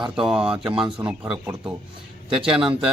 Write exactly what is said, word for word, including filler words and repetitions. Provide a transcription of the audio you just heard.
भारताच्या मान्सूनवर फरक पडतो. त्याच्यानंतर.